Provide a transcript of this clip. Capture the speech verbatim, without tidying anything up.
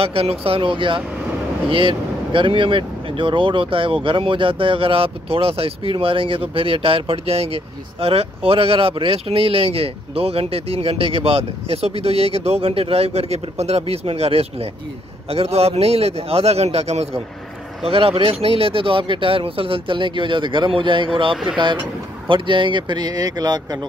का नुकसान हो गया। ये गर्मियों में जो रोड होता है वो गर्म हो जाता है, अगर आप थोड़ा सा स्पीड मारेंगे तो फिर ये टायर फट जाएंगे। और और अगर आप रेस्ट नहीं लेंगे दो घंटे तीन घंटे के बाद, S O P तो ये है कि दो घंटे ड्राइव करके फिर पंद्रह बीस मिनट का रेस्ट लें, अगर तो आप नहीं लेते आधा घंटा कम से कम, तो अगर आप रेस्ट नहीं लेते तो आपके टायर मुसलसल चलने की वजह से गर्म हो जाएंगे और आपके टायर फट जाएंगे, फिर ये एक लाख का।